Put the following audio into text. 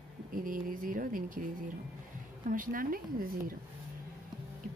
ఇది 0, దీనికి ఇది 0, ఏమొచ్చిందండి? 0.